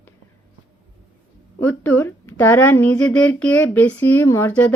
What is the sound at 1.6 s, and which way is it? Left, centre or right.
Speech, centre.